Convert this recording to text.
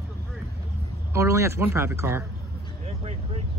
Oh, it only has one private car.